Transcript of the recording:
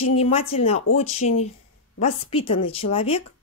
Очень внимательно, очень воспитанный человек.